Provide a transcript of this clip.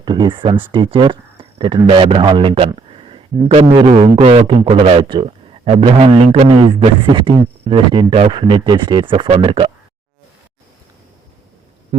To His Son's Teacher, written by Abraham Lincoln. ఇంకా మీరు ఇంకో వాక్యం కూడా రావచ్చు. Abraham Lincoln is the 16th President of United States of America.